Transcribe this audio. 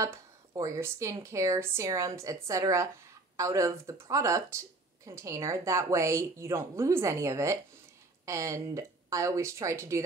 Or your skincare, serums, etc. out of the product container. That way you don't lose any of it. And I always try to do